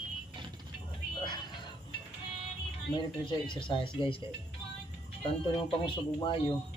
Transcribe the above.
May sa exercise, guys, kay tanto nimo pangusog ug maayo.